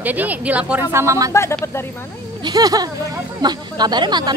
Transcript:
Jadi dilaporin sama Mbak dapat dari mana ini? Kabarnya mantan.